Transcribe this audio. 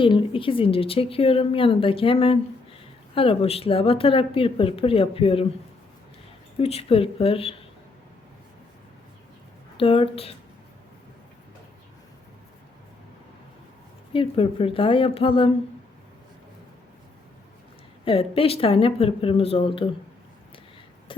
İki zincir çekiyorum. Yanındaki hemen ara boşluğa batarak bir pırpır yapıyorum. 3 pırpır, 4, bir pırpır daha yapalım. Evet, 5 tane pırpırımız oldu.